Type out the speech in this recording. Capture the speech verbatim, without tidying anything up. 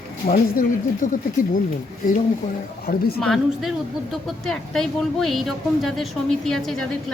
মানুষদের উদ্বুদ্ধ করতে কি বলবেন এইরকম করে আরও বেশি? মানুষদের উদ্বুদ্ধ করতে একটাই বলবো, এই রকম যাদের সমিতি আছে, যাদের।